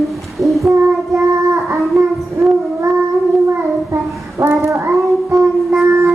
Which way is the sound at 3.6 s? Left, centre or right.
Right.